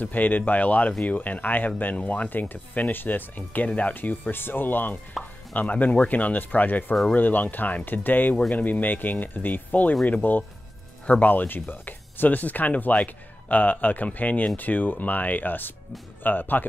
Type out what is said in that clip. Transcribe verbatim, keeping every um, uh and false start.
Anticipated by a lot of you, and I have been wanting to finish this and get it out to you for so long. Um, I've been working on this project for a really long time. Today we're gonna be making the fully readable herbology book. So this is kind of like uh, a companion to my uh, uh, Pocket